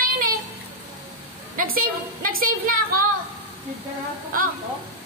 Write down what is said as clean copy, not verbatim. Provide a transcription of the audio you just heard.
Yun eh. Nag-save na ako. Oh.